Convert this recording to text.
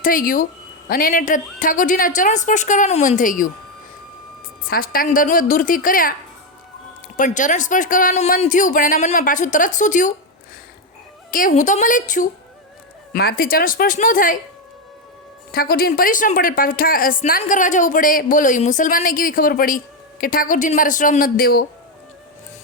થઈ ગયું અને એને ઠાકોરજીના ચરણ સ્પર્શ કરવાનું મન થઈ ગયું. સાષ્ટાંગ દંડવત દૂરથી કર્યા, પણ ચરણ સ્પર્શ કરવાનું મન થયું. પણ એના મનમાં પાછું તરત શું થયું કે હું તો મળે જ છું, મારથી ચરણ સ્પર્શ ન થાય, ઠાકોરજીને પરિશ્રમ પડે, પાછું સ્નાન કરવા જવું પડે. બોલો, એ મુસલમાનને કેવી ખબર પડી કે ઠાકોરજીને મારે શ્રમ નથી દેવો?